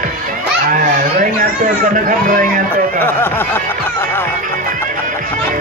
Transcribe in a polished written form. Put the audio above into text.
รายงานตัวกันนะครับรายงานตัวกัน